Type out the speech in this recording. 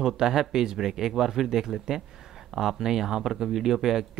होता है page break. एक बार फिर देख लेते हैं। आपने यहाँ पर वीडियो पे।